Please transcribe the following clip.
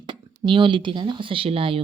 Neolithic ಅಂದರೆ ಹೊಸ ಶಿಲಾಯುಗ.